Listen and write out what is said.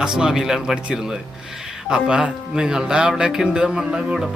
അസ്മാബിയിലാണ് പഠിച്ചിരുന്നത്. അപ്പം നിങ്ങളുടെ അവിടെയൊക്കെ ഉണ്ട് നമ്മളുടെ കൂടെ.